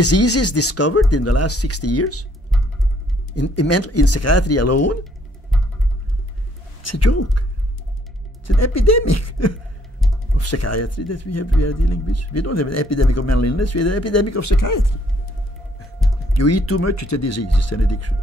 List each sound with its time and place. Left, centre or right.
0.0 s speech: left
3.5 s a man's voice: left
6.8 s a man's voice: left
8.5 s a man's voice: left
16.0 s a sound: centre
16.3 s a man's voice: left